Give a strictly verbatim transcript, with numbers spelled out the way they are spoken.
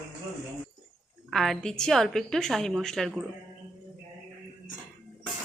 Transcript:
আর দিচ্ছি অল্প একটু শাহি মশলার গুঁড়ো।